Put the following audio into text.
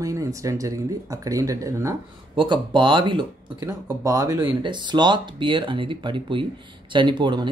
Incident జరిగింది. అక్కడ ఏంటంటే ఒక బావిలో, ఓకేనా, ఒక బావిలో ఏంటంటే స్లాత్ బియర్ అనేది పడిపోయి చనిపోవడం అనేది.